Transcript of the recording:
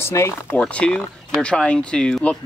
Snake, or two, they're trying to look